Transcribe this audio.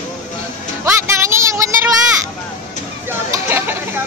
Wak, tangannya yang bener, Wak.